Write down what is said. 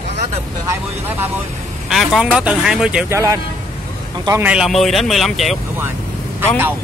Con đó từ 20 cho tới 30. À, con đó từ 20 triệu trở lên. Còn con này là 10 đến 15 triệu. Đúng rồi. Con.